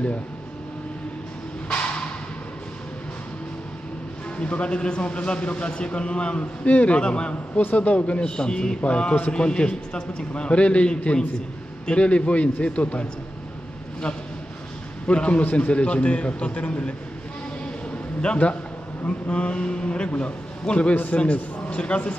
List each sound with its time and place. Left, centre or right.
1.7 s music: left
4.4 s speech: left
7.6 s a man's voice: left
8.4 s a man's voice: centre
15.0 s a man's voice: left
18.2 s a man's voice: left